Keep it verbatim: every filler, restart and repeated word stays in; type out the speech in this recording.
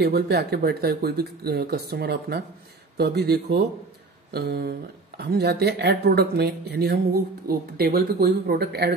Table पे आके बैठता है कोई भी कस्टमर अपना। तो अभी देखो आ, हम जाते हैं ऐड प्रोडक्ट में, यानी हम वो टेबल पे कोई भी प्रोडक्ट ऐड।